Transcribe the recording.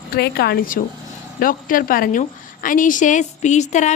ഡോക്ടറെ കാണിച്ചു. ഡോക്ടർ പറഞ്ഞു, അനീഷയെ സ്പീച്ച്.